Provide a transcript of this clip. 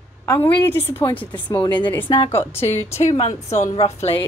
I'm really disappointed this morning that it's now got to 2 months on roughly.